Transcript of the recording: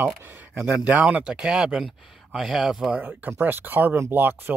And then down at the cabin, I have a compressed carbon block.